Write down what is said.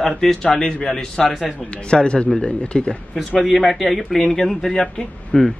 38, 40, 42 सारे साइज मिल जाएंगे। सारे साइज मिल जाएंगे, ठीक है। फिर उसके बाद ये मैटी आएगी प्लेन के अंदर ही आपकी।